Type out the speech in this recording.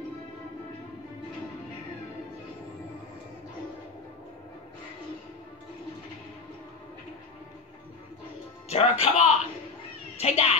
Come on! Take that!